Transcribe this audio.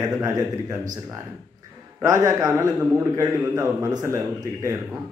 ராஜா திருப்பி அனுப்பிச்சிடுவார். ராஜாக்கு ஆனால் இந்த 3 கேள்வி வந்து அவர் மனசில் உறுத்திக்கிட்டே இருக்கும்.